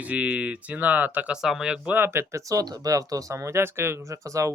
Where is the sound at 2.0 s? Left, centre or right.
Right.